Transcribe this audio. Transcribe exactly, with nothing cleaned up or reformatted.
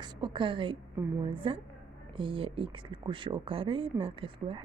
X au carré moins un هي x لكلشي au carré ناقص واحد.